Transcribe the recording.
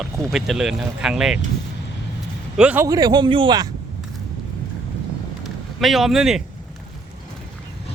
คู่เพชรเจริญนะครับครั้งแรก เออเขาคือได้โฮมอยู่ว่ะ ไม่ยอมเลยนี่